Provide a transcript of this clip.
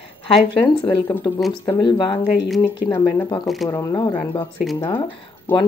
Hi friends, welcome to Booms Tamil. வாங்க, இன்றைக்கி நம்ம என்ன பார்க்க போகிறோம்னா ஒரு அன்பாக்சிங் தான். 1.